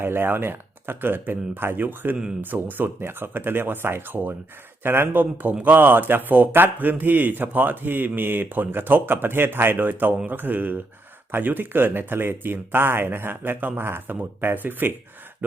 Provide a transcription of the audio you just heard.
แล้วเนี่ยถ้าเกิดเป็นพายุขึ้นสูงสุดเนี่ยเขาก็จะเรียกว่าไซโคลน ฉะนั้นผมก็จะโฟกัสพื้นที่เฉพาะที่มีผลกระทบกับประเทศไทยโดยตรงก็คือ พายุที่เกิดในทะเลจีนใต้นะฮะและก็มหาสมุทรแปซิฟิก